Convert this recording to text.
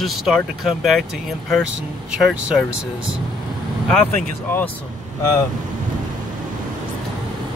Start to come back to in-person church services. I think it's awesome.